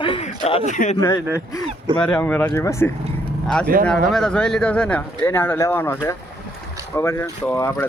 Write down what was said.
નહીં નહીં, મારે આમ રાખી બસ. આશીષ તમે તો જોઈ લીધો છે ને, એને આડો લેવાનો છે, બરાબર છે? તો આપણે.